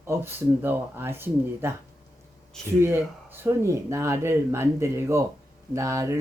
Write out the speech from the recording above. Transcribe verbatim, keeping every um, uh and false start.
없음도 아십니다. 주의 손이 나를 만들고 나를.